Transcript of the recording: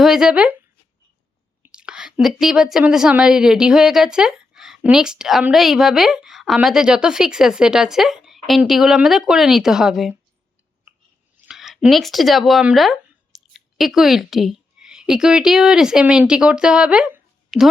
হয়ে যাবে। দেখতেই পাচ্ছি, আমাদের সামারি রেডি হয়ে গেছে। নেক্সট আমরা এইভাবে আমাদের যত ফিক্স অ্যাসেট আছে, এন্ট্রিগুলো আমাদের করে নিতে হবে। নেক্সট যাব আমরা ইকুইটি। ইকুইটিও সেম এন্ট্রি করতে হবে।